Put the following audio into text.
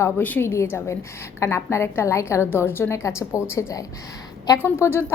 অবশ্যই দিয়ে যাবেন, কারণ আপনার একটা লাইক আরও 10 জনের কাছে পৌঁছে যায়। এখন পর্যন্ত।